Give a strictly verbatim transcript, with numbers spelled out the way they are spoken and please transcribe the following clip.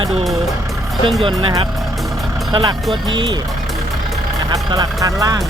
ดูเครื่องยนต์นะครับ สลักตัวที่ นะครับ สลักคานล่าง